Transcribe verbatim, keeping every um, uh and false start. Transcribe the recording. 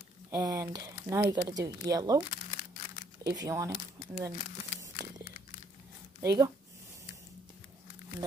And now you gotta do yellow if you want to, and then do this. There you go. And